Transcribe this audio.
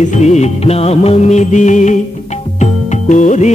Shri నామమిది. Kori.